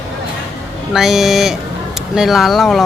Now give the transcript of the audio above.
ในร้านเหล้าเรา